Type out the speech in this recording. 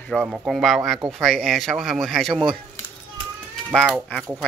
Rồi một con bao Accuphase E620 260, bao Accuphase.